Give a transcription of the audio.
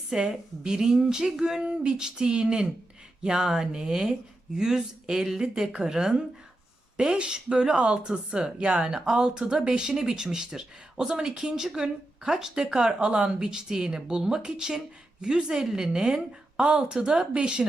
Ise birinci gün biçtiğinin yani 150 dekarın 5 bölü 6'sı yani 6'da 5'ini biçmiştir. O zaman ikinci gün kaç dekar alan biçtiğini bulmak için 150'nin 6'da 5'ini.